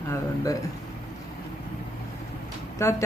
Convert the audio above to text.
അതുകൊണ്ട് ടാറ്റ.